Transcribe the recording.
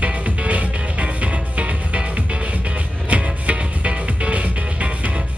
(no speech)